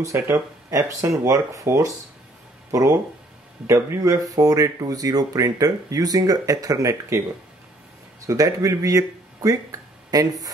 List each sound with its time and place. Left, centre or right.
0.1 s speech: right
8.3 s speech: right